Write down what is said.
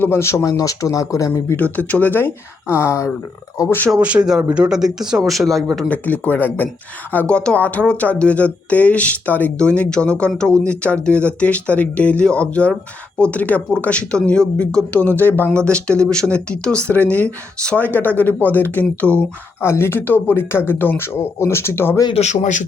মূল্যবান সময় নষ্ট না করে আমি ভিডিওতে চলে যাই। আর অবশ্যই অবশ্যই যারা ভিডিওটা দেখতেছে, অবশ্যই লাইক বাটনটা ক্লিক করে রাখবেন। আর গত 18/4/2023 তারিখ দৈনিক জনকণ্ঠ, 19/4/2023 তারিখ ডেইলি অবজার্ভ পত্রিকায় প্রকাশিত নিয়োগ বিজ্ঞপ্তি অনুযায়ী বাংলাদেশ টেলিভিশনের তৃতীয় শ্রেণীর 6 ক্যাটাগরি পদের কিন্তু লিখিত পরীক্ষা কিন্তু অনুষ্ঠিত হবে। এটা সময়সূচি।